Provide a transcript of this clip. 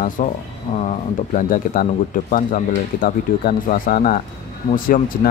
Masuk untuk belanja kita nunggu depan sambil kita videokan suasana Museum.